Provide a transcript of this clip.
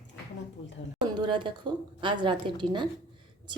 এখন আর তুলতে হবে না। বন্ধুরা দেখো, আজ রাতের ডিনার।